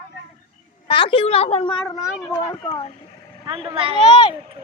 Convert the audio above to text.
আকিউল হাসান মার নাম বল কর।